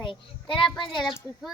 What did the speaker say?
आहे. तर आपण त्याला पुष्प.